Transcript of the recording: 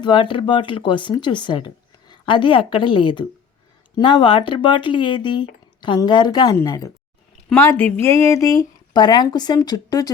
Water bottle కోసం చూశాడు. అది అక్కడ లేదు. నా వాటర్ బాటిల్ ఏది? కంగారుగా అన్నాడు. మా దివ్య ఏది? పరాంకుశం చుట్టూ.